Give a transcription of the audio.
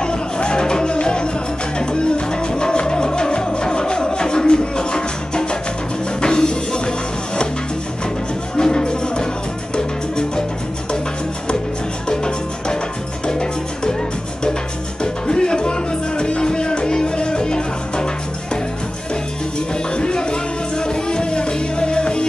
Y las palmas arriba y arriba y arriba. Y las palmas arriba y arriba y arriba.